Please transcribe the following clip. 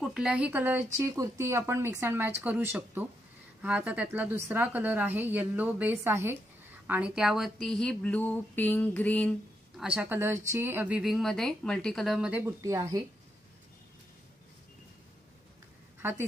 कुठल्याही कलरची कुर्ती आपण mix and match करू शकतो. हा आता त्यातला दुसरा कलर आहे, येल्लो बेस आहे आणि त्यावरतीही blue, pink, green अशा कलरची विविंगमध्ये मल्टी कलरमध्ये बुट्टी आहे. हा.